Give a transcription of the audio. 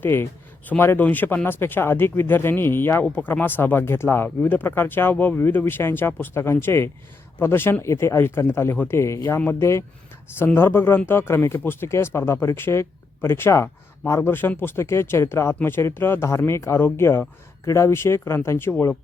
ते सुमारे 250पेक्षा अधिक विद्यार्थ्यांनी या उपक्रमात सहभाग घेतला. विविध प्रकारच्या व विविध विषयांच्या पुस्तकांचे प्रदर्शन येथे आयोजित करण्यात आले होते. यामध्ये संदर्भ ग्रंथ, क्रमिके पुस्तके, स्पर्धा परीक्षा, मार्गदर्शन पुस्तके, चरित्र, आत्मचरित्र, धार्मिक, आरोग्य, क्रीडाविषयक ग्रंथांची ओळख.